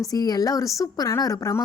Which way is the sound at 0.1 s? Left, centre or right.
Left.